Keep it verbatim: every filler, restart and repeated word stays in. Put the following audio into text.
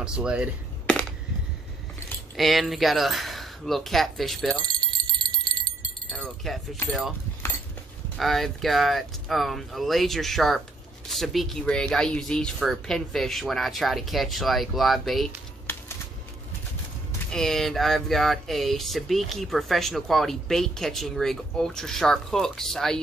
Lead. And got a little catfish bell. Got a little catfish bell. I've got um, a laser sharp sabiki rig. I use these for pinfish when I try to catch like live bait. And I've got a Sabiki professional quality bait catching rig, ultra sharp hooks. I